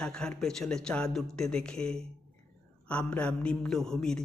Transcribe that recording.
শাখার পেছনে চাঁদ উঠতে দেখে আমরা নিম্নভূমির।